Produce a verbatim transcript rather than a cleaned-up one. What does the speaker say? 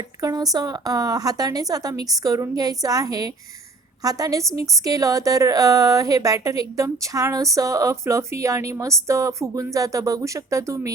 पटकन असं हातानेच आता मिक्स करून घ्यायचं आहे. हातानेच मिक्स केलं तर हे बॅटर एकदम छान असं फ्लफी आणि मस्त फुगून जातं, बघू शकता तुम्ही.